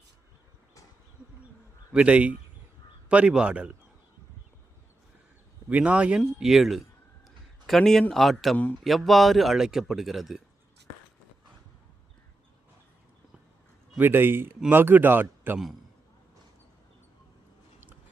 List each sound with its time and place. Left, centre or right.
1.9 s a man's voice: centre
5.6 s a man's voice: centre
7.3 s a sound: centre
8.1 s speech: centre
14.0 s speech: right